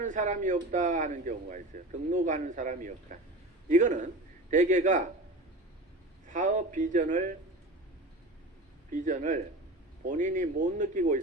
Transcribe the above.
사람이 없다 하는 경우가 있어요. 등록하는 사람이 없다. 이거는 대개가 사업 비전을 본인이 못 느끼고.